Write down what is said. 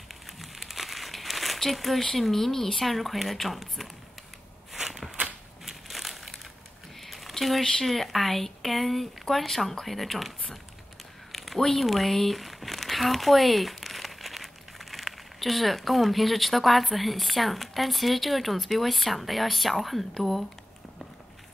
这个是迷你向日葵的种子，这个是矮杆观赏葵的种子。我以为它会跟我们平时吃的瓜子很像，但其实这个种子比我想的要小很多。